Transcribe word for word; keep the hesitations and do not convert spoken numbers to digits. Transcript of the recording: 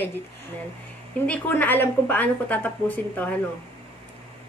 Hindi ko na alam kung paano ko tatapusin to, ano.